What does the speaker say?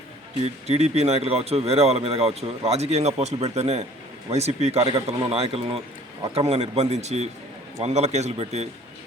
TDP నాయకులు కావచ్చు, వేరే వాళ్ళ మీద కావచ్చు, రాజకీయంగా పోస్టులు పెడితేనే వైసీపీ కార్యకర్తలను, నాయకులను అక్రమంగా నిర్బంధించి వందల కేసులు పెట్టి.